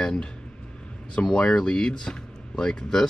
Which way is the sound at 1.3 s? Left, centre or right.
Left.